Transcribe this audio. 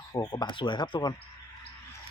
โอ้กระบะสวยครับทุกคน